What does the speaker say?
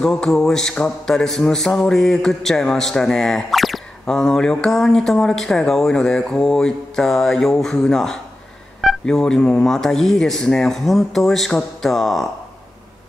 ごく美味しかったです。むさぼり食っちゃいましたね。旅館に泊まる機会が多いので、こういった洋風な料理もまたいいですね。ほんと美味しかった。